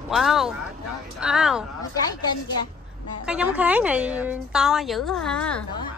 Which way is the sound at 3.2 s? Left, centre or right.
Centre.